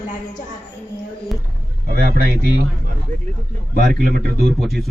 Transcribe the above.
હવે આપણે અહીંથી 12 કિલોમીટર દૂર પહોંચીશું.